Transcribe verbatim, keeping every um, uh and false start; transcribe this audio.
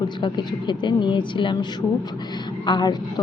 ফুচকা কিছু খেতে নিয়েছিলাম স্যুপ আর।